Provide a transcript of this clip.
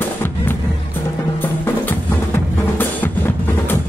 (no speech)